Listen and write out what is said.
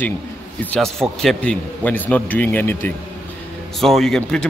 It's just for capping when it's not doing anything. So you can pretty